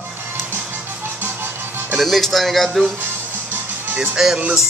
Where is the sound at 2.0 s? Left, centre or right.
Centre.